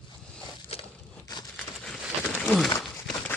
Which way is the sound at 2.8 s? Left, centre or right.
Centre.